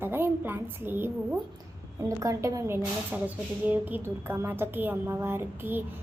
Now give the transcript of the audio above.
ఏం ప్లాన్స్ లేవు, ఎందుకంటే మేము నిన్ననే సరస్వతీదేవికి, దుర్గామాతకి, అమ్మవారికి.